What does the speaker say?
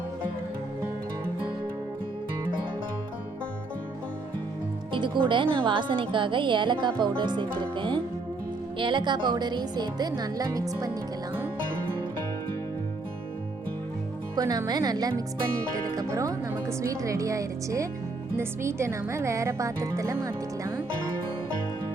இது கூட நான் வாசனைக்காக ஏலக்காய் பவுடர் சேர்த்துருக்கேன். ஏலக்காய் பவுடரையும் சேர்த்து நல்லா மிக்ஸ் பண்ணிக்கலாம். இப்போ நாம் நல்லா மிக்ஸ் பண்ணி விட்டதுக்கப்புறம் நமக்கு ஸ்வீட் ரெடி ஆயிருச்சு. இந்த ஸ்வீட்டை நாம் வேறு பாத்திரத்தில் மாற்றிக்கலாம்.